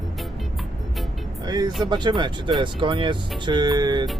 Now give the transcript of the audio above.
No i zobaczymy, czy to jest koniec, czy